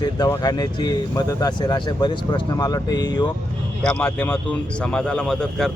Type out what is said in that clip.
दवाखान्याची मदत असेल, असे बरेच प्रश्न मला वाटतं हे युवक त्या माध्यमातून समाजाला मदत करतात.